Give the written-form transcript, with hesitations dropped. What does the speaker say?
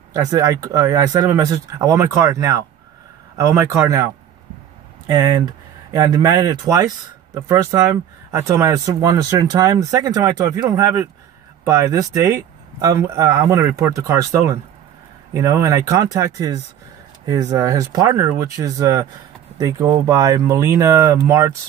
I said, I sent him a message. I want my car now. I want my car now. And I demanded it twice. The first time I told him I want a certain time. The second time I told him, if you don't have it by this date, I'm gonna report the car stolen. You know, and I contact his partner, which is they go by Molina Martz.